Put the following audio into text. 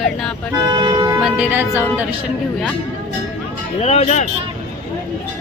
आपण मंदिरात जाऊन दर्शन घेऊया.